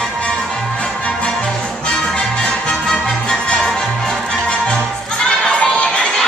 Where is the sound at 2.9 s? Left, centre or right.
Centre.